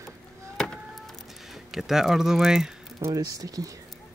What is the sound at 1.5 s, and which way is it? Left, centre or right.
Speech, centre.